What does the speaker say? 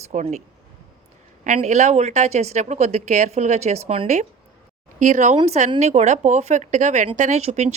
చేసుకోండి. అండ్ ఇలా ఉల్టా చేసేటప్పుడు కొద్దిగా కేర్ఫుల్గా చేసుకోండి. ఈ రౌండ్స్ అన్నీ కూడా పర్ఫెక్ట్గా వెంటనే చూపించు.